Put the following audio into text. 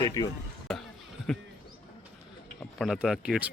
आपण आता केट्स.